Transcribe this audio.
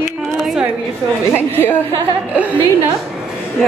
Sorry, were you filming? Thank you. Luna.